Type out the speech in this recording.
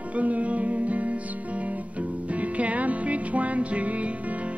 Balloons. You can't be 20.